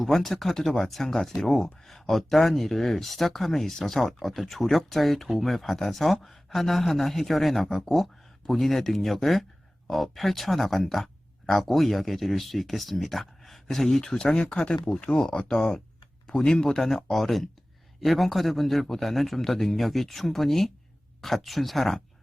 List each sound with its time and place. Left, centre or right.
0.0 s speech: centre